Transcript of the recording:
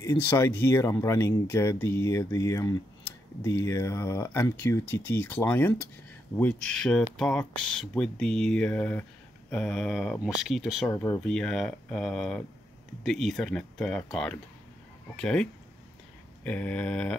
Inside here, I'm running the MQTT client, which talks with the Mosquitto server via the Ethernet card. Okay.